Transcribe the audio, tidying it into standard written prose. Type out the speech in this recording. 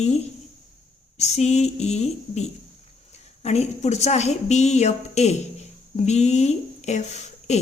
CEB. आणि पुढचा आहे BFA, BFA.